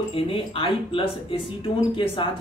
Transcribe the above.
NaI plus acetone के साथ।